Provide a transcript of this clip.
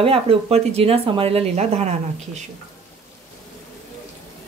હવે આપણે ઉપરથી ઝીણા સમારેલા લીલા ધાણા નાખીશું.